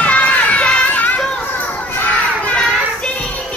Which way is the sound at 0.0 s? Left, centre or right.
Centre.